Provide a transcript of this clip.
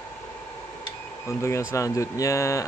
Untuk yang selanjutnya